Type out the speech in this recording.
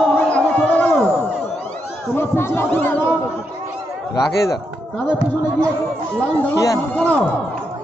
অনেক আগে চলে গেল, তোমরা পিছিয়ে আছো যারা, রাখে দা। তাদের পিছনে গিয়ে লাইন দাঁড়াও।